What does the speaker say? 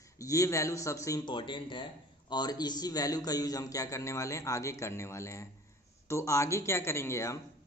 ये वैल्यू सबसे इम्पोर्टेंट है और इसी वैल्यू का यूज हम क्या करने वाले हैं, आगे करने वाले हैं। तो आगे क्या करेंगे हम?